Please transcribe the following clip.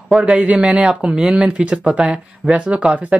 और गाइस ये मैंने आपको main main features पता है, वैसे तो काफ़ी सारे।